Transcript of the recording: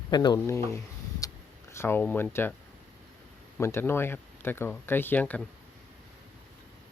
แม่หนุนนี่ เขาเหมือนจะน้อยครับ แต่ก็ใกล้เคียงกัน